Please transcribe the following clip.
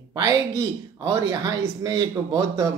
पाएगी। और यहाँ इसमें एक बहुत